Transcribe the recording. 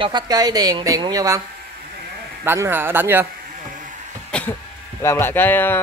Cho khách cái đèn luôn nha Văn. Đánh hả? Đánh chưa? Làm lại cái.